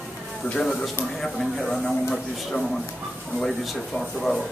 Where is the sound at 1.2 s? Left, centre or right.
Centre.